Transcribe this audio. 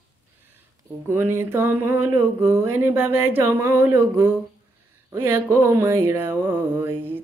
Ògo ni tọmọ ológo, ẹni bá fẹ́ jọmọ ológo, ó yẹ kó mọ ìràwọ̀ èyí.